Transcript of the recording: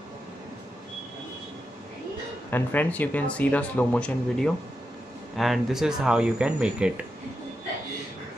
And friends, you can see the slow motion video, and this is how you can make it.